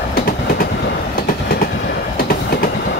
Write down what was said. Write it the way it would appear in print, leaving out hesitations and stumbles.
(no speech)